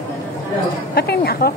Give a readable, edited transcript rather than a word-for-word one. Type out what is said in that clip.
Patingin ako.